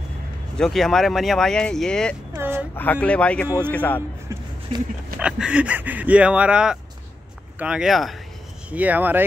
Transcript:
जो कि हमारे मनिया भाई हैं, ये हकले भाई के पोज के साथ। ये हमारा कहाँ गया, ये हमारा।